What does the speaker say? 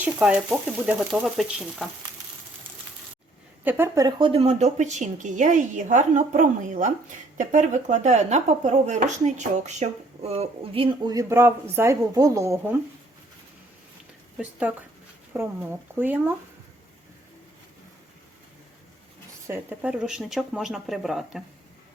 Чекаю, поки буде готова печінка. Тепер переходимо до печінки. Я її гарно промила. Тепер викладаю на паперовий рушничок, щоб він увібрав зайву вологу. Ось так промокуємо. Все, тепер рушничок можна прибрати.